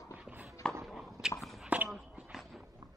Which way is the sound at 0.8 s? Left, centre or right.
Centre.